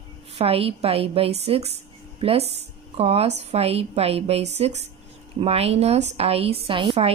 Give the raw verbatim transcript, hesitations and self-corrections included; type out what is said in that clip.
five pi by six plus cos five pi by six minus i sin five.